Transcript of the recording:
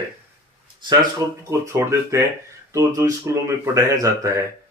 संस्कृत को छोड़ देते हैं तो जो स्कूलों में पढ़ाया जाता है।